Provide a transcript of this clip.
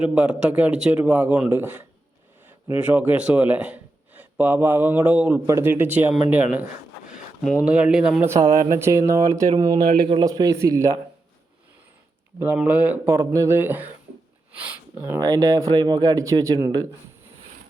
ഒരു ബർത്തൊക്കെ അടിച്ചൊരു ഭാഗമുണ്ട്, ഒരു ഷോക്കേഴ്സ് പോലെ. അപ്പോൾ ആ ഭാഗം കൂടെ ഉൾപ്പെടുത്തിയിട്ട് ചെയ്യാൻ വേണ്ടിയാണ്. 3 കള്ളി നമ്മൾ സാധാരണ ചെയ്യുന്ന പോലത്തെ ഒരു 3 കള്ളിക്കുള്ള സ്പേസ് ഇല്ല. അപ്പോൾ നമ്മൾ പുറത്തുനിന്ന് അതിന്റെ ഫ്രെയിമൊക്കെ അടിച്ച് വെച്ചിട്ടുണ്ട്.